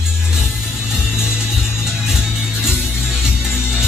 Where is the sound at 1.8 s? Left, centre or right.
Centre.